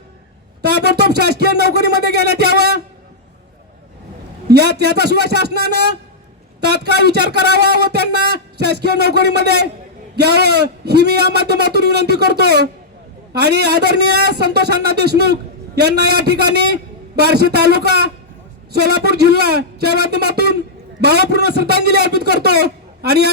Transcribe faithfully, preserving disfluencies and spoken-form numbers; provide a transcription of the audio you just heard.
ताबडतोब शासकीय नोकरीमध्ये घेण्यात यावं. या त्याचा सुद्धा शासनानं तात्काळ विचार करावा व त्यांना शासकीय नोकरीमध्ये घ्यावं ही मी या माध्यमातून विनंती करतो. आणि आदरणीय संतोष अण्णा देशमुख यांना या ठिकाणी बार्शी तालुका, सोलापूर जिल्हा च्या माध्यमातून भावपूर्ण श्रद्धांजली अर्पित करतो आणि या.